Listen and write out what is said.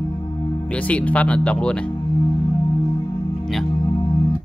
Đĩa xịn phát là đọc luôn này nhá.